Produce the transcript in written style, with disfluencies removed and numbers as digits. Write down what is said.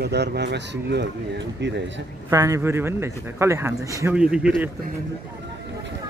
दरबारमा सिंहहरू यहाँ उभिरहेछ। पानीपुरी पनि रहेछ त, कसले खान्छ यो यतिखेर यस्तो मान्छे।